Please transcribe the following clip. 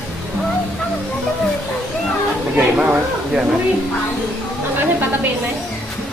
ตัวใหญ่มากไหมใหญ่ไหม เอางั้นให้ปลากระเบนไหม